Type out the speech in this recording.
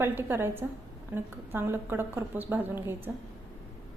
पलटी करायचं आणि चांगलं कडक खरपूस भाजून घ्यायचं.